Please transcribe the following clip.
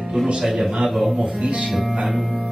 Tú nos has llamado a un oficio tan